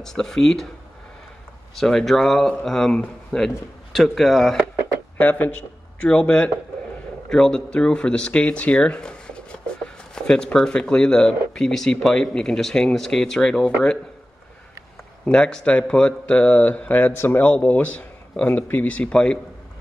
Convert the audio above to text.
That's the feet. So I took a half-inch drill bit, drilled it through for the skates here. Fits perfectly, the PVC pipe. You can just hang the skates right over it. Next I had some elbows on the PVC pipe.